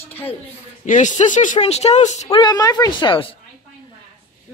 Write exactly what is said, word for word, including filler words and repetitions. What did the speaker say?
Toast. Your sister's French toast? What about my French toast?